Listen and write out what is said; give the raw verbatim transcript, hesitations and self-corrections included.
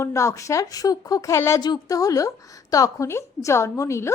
নকশার সূক্ষ্ম খেলা যুক্ত হলো, তখনই জন্ম নিল।